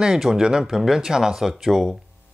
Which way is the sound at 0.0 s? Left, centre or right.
Centre.